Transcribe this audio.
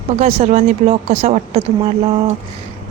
बघा सर्वांनी ब्लॉग कसा वाटतं तुम्हाला.